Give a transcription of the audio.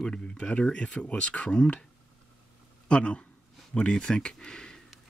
Would it be better if it was chromed? Oh no. What do you think?